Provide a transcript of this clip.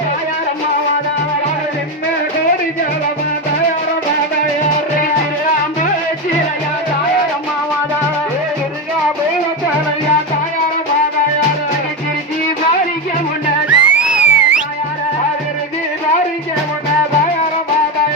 தாயாரம்மா மாதாவ. என்ன கோடி கேளமா தாயாரம்மா தாயாரே. திருச்சி பாரிக்க முன்ன தாயார.